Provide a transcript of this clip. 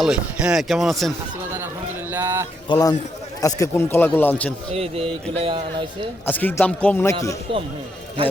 হ্যাঁ, কেমন আছেন? আলহামদুলিল্লাহ। কলা আজকে কোন কলাগুলো আনছেন? এই যে এইগুলো আনা হয়েছে। আজকে কি দাম কম নাকি? কম। হ্যাঁ।